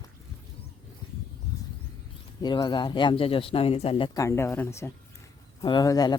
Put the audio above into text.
हिरवगार. हे आमच्या जोशनाविनी चालल्यात कांड्यावर अशा हळूहळू जायला.